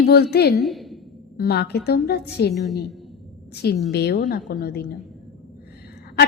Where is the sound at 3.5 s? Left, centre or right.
Left.